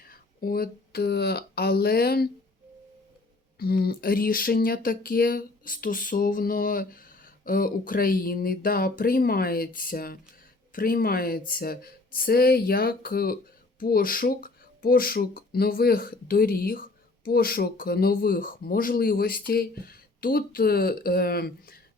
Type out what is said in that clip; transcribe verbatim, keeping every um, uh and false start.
От, е, але м, рішення таке стосовно е, України, да, приймається, приймається. Це як е, пошук, пошук нових доріг, пошук нових можливостей. Тут е, е,